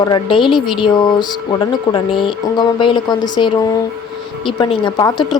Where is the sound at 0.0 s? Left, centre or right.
Centre.